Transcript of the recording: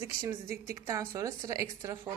Dikişimizi diktikten sonra sıra ekstra.